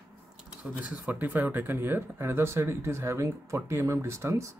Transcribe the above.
So this is 45 I have taken here. Another side it is having 40 mm distance.